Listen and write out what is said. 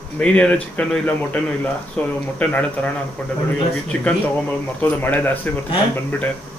Main ಏನೋ chicken ಇಲ್ಲ, ಮೊಟ್ಟೆನೂ ಇಲ್ಲ. ಸೊ ಮೊಟ್ಟೆ ನಾಳೆ ತರೋಣ ಅಂದ್ಕೊಂಡೆ. ಬೆಳಗ್ಗೆ ಹೋಗಿ ಚಿಕನ್ ತೊಗೊಂಬರೋದು ಮರ್ತೋದೆ, ಮಳೆ ಜಾಸ್ತಿ ಬರ್ತಿತ್ತು ಅಂತ ಬಂದ್ಬಿಟ್ಟೆ.